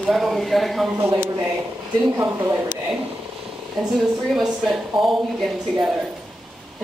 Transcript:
Whoever was going to come for Labor Day didn't come for Labor Day. And so the three of us spent all weekend together.